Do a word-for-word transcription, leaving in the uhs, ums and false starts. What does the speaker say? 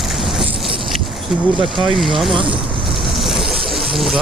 Su burada kaymıyor ama burada.